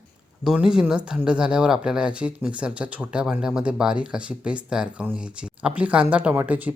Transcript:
दोन्ही जिन्नस थंड झाल्यावर आपल्याला याची मिक्सरच्या छोट्या भांड्यामध्ये बारीक अशी पेस्ट तयार करून घ्यायची. आपली कांदा टोमॅटोची.